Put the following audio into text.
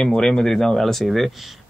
ஒரே மாதிரி தான் வேலை செய்யுது.